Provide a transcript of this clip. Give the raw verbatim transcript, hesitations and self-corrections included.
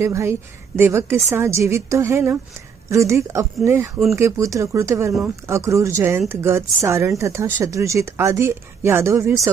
भाई देवक के साथ जीवित तो है ना? रुधिक अपने उनके पुत्र कृतवर्मा, अक्रूर, जयंत, गत, सारण तथा शत्रुजीत आदि यादव वीर।